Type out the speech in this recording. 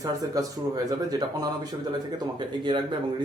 রিসার্চের কাজ শুরু হয়ে যাবে, যেটা অন্যান্য বিশ্ববিদ্যালয় থেকে তোমাকে এগিয়ে রাখবে এবং।